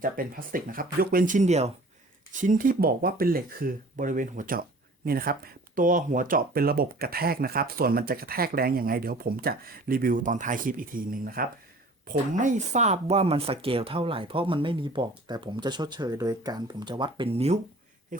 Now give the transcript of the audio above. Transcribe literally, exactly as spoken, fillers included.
จะเป็นพลาสติกนะครับ ยกเว้นชิ้นเดียว ชิ้นที่บอกว่าเป็นเหล็กคือบริเวณหัวเจาะนี่นะครับ ตัวหัวเจาะเป็นระบบกระแทกนะครับ ส่วนมันจะกระแทกแรงยังไง เดี๋ยวผมจะรีวิวตอนท้ายคลิปอีกทีหนึ่งนะครับ ผมไม่ทราบว่ามันสเกลเท่าไหร่ เพราะมันไม่มีบอก แต่ผมจะชดเชยโดยการผมจะวัดเป็นนิ้ว ให้